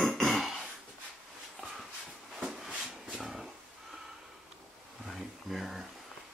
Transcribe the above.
Right mirror.